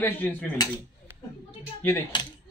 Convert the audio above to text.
Jeans भी मिल रही है। ये देखिए।